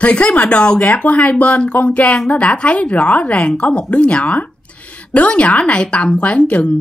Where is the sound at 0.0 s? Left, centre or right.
Left.